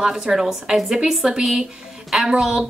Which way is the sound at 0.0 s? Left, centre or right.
Centre.